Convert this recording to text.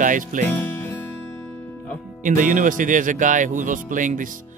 Guy is playing. Oh. In the university, there's a guy who was playing this.